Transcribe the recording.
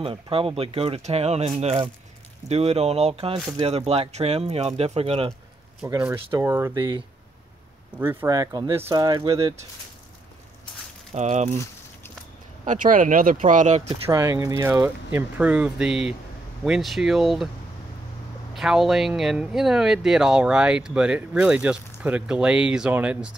I'm gonna probably go to town and do it on all kinds of the other black trim. You know, I'm definitely gonna, we're gonna restore the roof rack on this side with it. I tried another product to try and, you know, improve the windshield cowling, and you know, it did all right, but it really just put a glaze on it.